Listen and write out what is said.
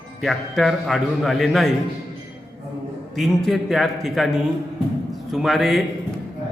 Tractor आढळून आले नाही. 3 ते 4 ठिकाणी सुमारे.